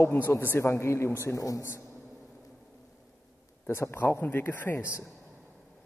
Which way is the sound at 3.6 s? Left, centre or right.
Left.